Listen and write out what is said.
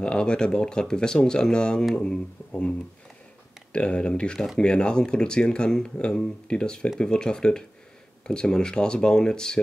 Arbeiter baut gerade Bewässerungsanlagen, damit die Stadt mehr Nahrung produzieren kann, die das Feld bewirtschaftet. Kannst ja mal eine Straße bauen jetzt.